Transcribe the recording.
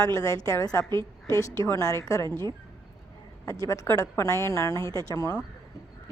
लागलं जाईल त्यावेळेस आपली टेस्टी होणार आहे करंजी, अजिबात कडकपणा येणार नाही त्याच्यामुळं.